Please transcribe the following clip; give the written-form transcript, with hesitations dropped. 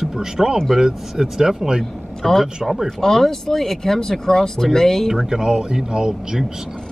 Super strong, but it's definitely a good strawberry flavor. Honestly, it comes across to me. Eating all juice.